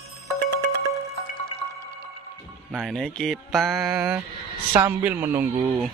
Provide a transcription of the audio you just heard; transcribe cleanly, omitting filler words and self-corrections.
Nah, ini kita sambil menunggu.